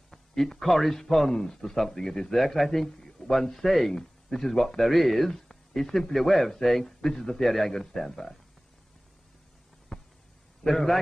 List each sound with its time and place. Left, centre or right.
0.4 s a man's voice: centre
2.3 s a man's voice: centre
7.4 s a man's voice: centre
9.9 s a sound: centre
10.6 s a man's voice: centre